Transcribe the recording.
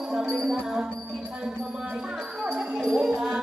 เราเป็นสาวที่ทันสมัย หูกา